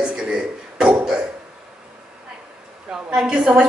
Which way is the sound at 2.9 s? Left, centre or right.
Centre.